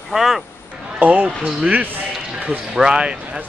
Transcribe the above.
Her. Oh, police. Because Brian has